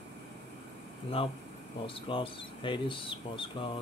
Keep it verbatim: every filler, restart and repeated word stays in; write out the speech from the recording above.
Now post close Hades, post close.